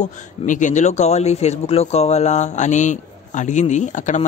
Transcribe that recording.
మీకు ఎందులో కావాలి, ఫేస్బుక్లో కావాలా అని అడిగింది. అక్కడ.